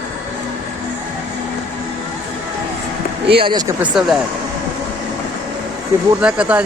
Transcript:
И Олежка представляет. Фигурное катание.